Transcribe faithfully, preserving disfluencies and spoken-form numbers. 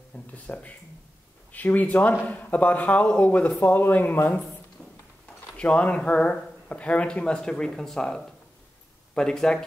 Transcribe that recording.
and deception. She reads on about how over the following month, John and her apparently must have reconciled. But exactly